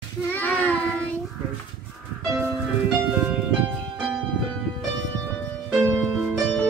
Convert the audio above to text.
Hi.